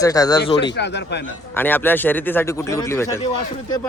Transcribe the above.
61,000 जोडी. 61,000 फायनल. आणि आपल्या शर्यतीसाठी कुठली कुठली भेटेल? वासरू ते पण.